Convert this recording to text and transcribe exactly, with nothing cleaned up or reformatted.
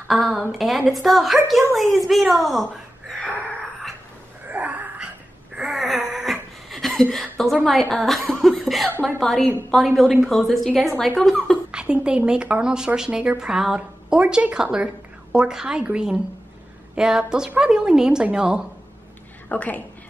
Um, and it's the Hercules beetle. Those are my uh, my body bodybuilding poses. Do you guys like them? I think they'd make Arnold Schwarzenegger proud, or Jay Cutler, or Kai Greene. Yeah, those are probably the only names I know. Okay.